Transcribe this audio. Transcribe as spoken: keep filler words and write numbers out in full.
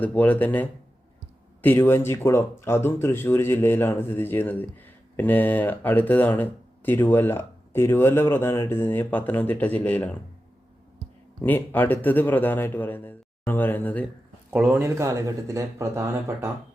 അതുപോലെ തന്നെ തിരുവഞ്ചിക്കുളം, അതും തൃശ്ശൂർ ജില്ലയിലാണ് സ്ഥിതി ചെയ്യുന്നത്. പിന്നെ അടുത്തതാണ് തിരുവല്ല. തിരുവല്ല പ്രധാനമായിട്ട് സ്ഥിതി ചെയ്യുന്നത് പത്തനംതിട്ട ജില്ലയിലാണ്. ഇനി അടുത്തത് പ്രധാനമായിട്ട് പറയുന്നത് പറയുന്നത് കൊളോണിയൽ കാലഘട്ടത്തിലെ പ്രധാനപ്പെട്ട.